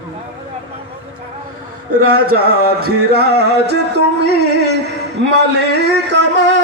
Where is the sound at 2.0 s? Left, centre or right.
Right.